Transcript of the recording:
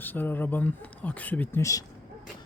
Arkadaşlar, arabanın aküsü bitmiş.